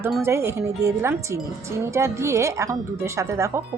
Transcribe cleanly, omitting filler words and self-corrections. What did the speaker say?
অনুযায়ী এখানে দিয়ে দিলাম চিনি। চিনিটা দিয়ে এখন দুধের সাথে দেখো খুব